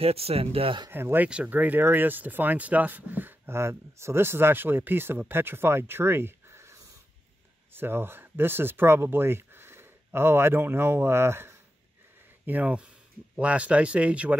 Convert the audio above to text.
Pits and lakes are great areas to find stuff. So this is actually a piece of a petrified tree. So this is probably, oh, I don't know, you know, last ice age, whatever.